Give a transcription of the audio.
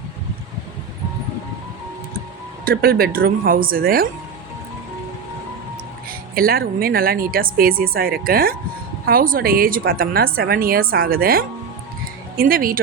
Triple bedroom house இது. எல்லா ரூமுமே நல்லா நீட்டாக ஸ்பேசியஸாக இருக்குது. ஹவுஸோட ஏஜ் பார்த்தோம்னா 7 இயர்ஸ் ஆகுது. இந்த வீட்டோட.